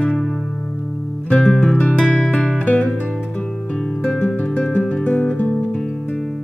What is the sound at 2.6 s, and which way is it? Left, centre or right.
Music, left.